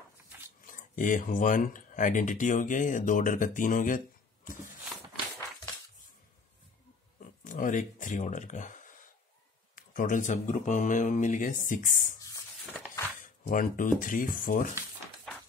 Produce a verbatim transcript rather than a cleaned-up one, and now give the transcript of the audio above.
ये one identity हो गया, ये दो ऑर्डर का तीन हो गया और एक थ्री ऑर्डर का। टोटल सब ग्रुप हमें मिल गए six, one two three four।